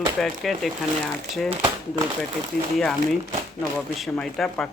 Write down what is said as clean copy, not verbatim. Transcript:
Packet এখানে আছে, 2 প্যাকেটই দিয়ে আমি নবাবী সেমাইটা পাক।